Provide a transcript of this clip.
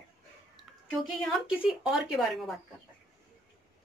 क्योंकि यहाँ हम किसी और के बारे में बात कर रहे हैं।